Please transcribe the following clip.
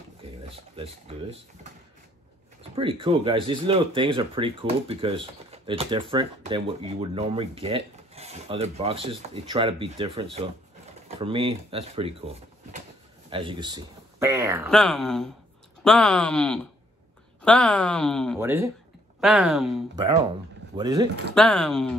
Okay, let's do this. It's pretty cool, guys. These little things are pretty cool because they're different than what you would normally get in other boxes. They try to be different, so for me, that's pretty cool. As you can see. Bam! Bam! Bam! Bam! What is it? Bam! Bam! What is it? Bam!